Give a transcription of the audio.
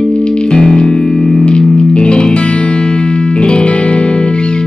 (no speech)